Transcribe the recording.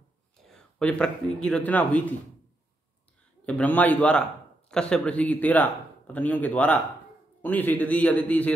और जब प्रकृति की रचना हुई थी, जब ब्रह्मा जी द्वारा कश्यप ऋषि की 13 पत्नियों के द्वारा, उन्हीं से दिति अदिति से।